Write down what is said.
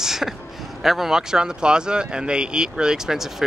Everyone walks around the plaza and they eat really expensive food.